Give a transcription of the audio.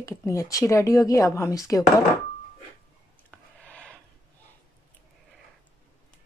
कितनी अच्छी रेडी होगी। अब हम इसके ऊपर।